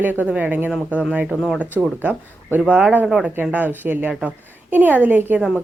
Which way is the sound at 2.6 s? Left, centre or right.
Right.